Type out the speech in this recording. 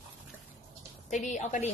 ใจดีเอากระดิ่ง